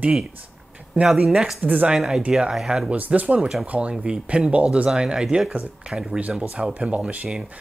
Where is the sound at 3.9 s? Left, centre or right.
Centre.